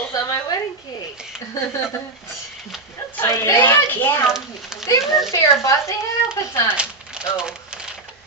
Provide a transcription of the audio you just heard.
On my wedding cake. So did that. Yeah. They weren't bare butt, they had outfits on. Oh.